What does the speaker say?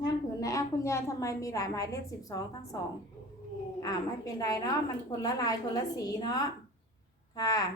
งั้นผืนไหนอ้าวคุณยายทำไมมีหลายหมายเลข12ทั้งสอง ไม่เป็นไรเนาะมันคนละลายคนละสีเนาะ ค่ะ